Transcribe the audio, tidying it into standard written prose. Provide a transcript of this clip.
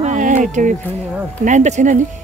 नानी त छैन नि।